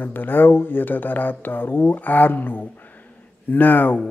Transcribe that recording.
ብለው የተጠራጠሩ አሉ ነው።